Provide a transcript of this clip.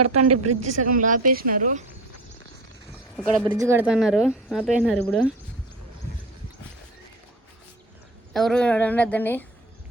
కడతంటే bridge సగంలో ఆపేసినారు. అక్కడ bridge కడుతున్నారు, ఆపేసినారు. ఇప్పుడు ఎవరు ఉండద్దండి.